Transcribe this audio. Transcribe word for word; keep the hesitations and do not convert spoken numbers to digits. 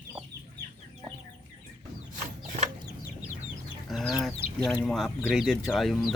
At yan yung mga upgraded tsaka yung